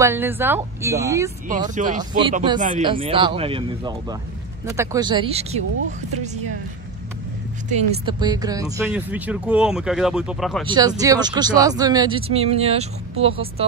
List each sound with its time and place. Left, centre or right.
0.0 s speech: centre
1.8 s speech: right
7.7 s speech: centre
10.7 s speech: centre